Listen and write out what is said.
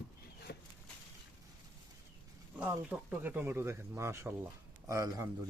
লাল টকটকে টমেটো দেখেন, মাশাআল্লাহ, আলহামদুলিল্লাহ।